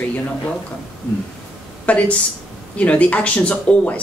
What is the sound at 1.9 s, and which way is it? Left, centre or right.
Speech, centre.